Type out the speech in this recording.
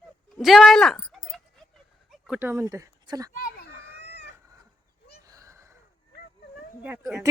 जेवायला कुठं म्हणते, चला.